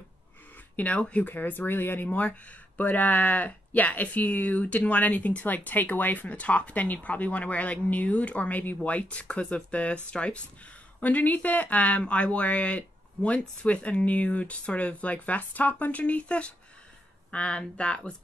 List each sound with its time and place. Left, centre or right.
0.7 s speech: left
2.0 s speech: left